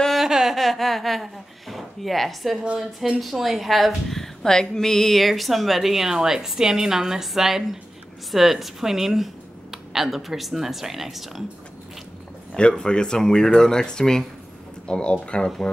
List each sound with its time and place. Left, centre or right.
0.1 s a sound: centre
2.6 s speech: centre
3.2 s a woman's voice: centre
12.5 s speech: centre